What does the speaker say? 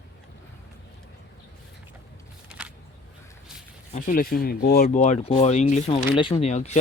આ શું લખ્યું છે? ગોળ બોર્ડ ગોળ, ઇંગ્લિશમાં કંઈ લખ્યું છે અક્ષર.